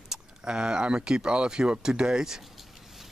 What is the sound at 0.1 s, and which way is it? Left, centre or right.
Speech, centre.